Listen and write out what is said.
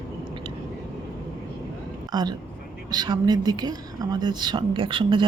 আর সামনের দিকে আমাদের সঙ্গে একসঙ্গে।